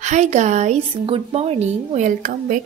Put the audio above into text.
Hi guys, good morning, welcome back.